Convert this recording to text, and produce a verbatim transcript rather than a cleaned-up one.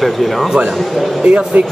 Clavier là. Voilà. Et avec.